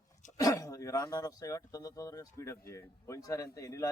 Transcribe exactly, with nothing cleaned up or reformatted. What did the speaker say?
ఇక రాను రాను వస్తాయి కాబట్టి తొందర తొందరగా స్పీడప్ చేయండి. పోయినసారి ఎంత ఎన్ని?